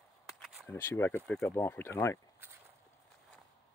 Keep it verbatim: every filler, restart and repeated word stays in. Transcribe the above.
And see what I could pick up on for tonight.